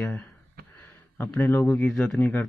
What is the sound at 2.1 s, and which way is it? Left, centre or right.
Speech, left.